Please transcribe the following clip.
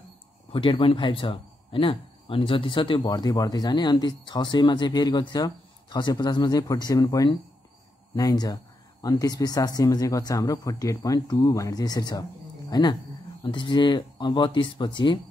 48.5 छ, होइन? अनि जति छ त्यो भर्दै भर्दै जाने। अनि त्यो 600मा चाहिँ फेरि कति छ? 650मा चाहिँ 47.9 छ। अनि त्यसपछि 700मा चाहिँ कति छ हाम्रो? 48.2 भनेर चाहिँ यसरी छ, होइन? अनि त्यसपछि अब त्यसपछि।